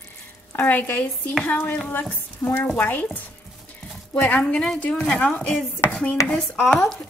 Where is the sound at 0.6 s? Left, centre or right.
Left.